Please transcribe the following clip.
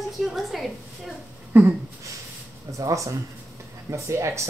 A cute lizard, too. That's awesome. And that's the X.